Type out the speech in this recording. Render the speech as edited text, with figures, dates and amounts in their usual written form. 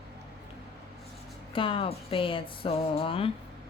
982